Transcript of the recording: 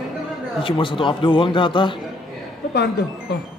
Ini cuma satu up doang ternyata. Apaan tuh? Oh.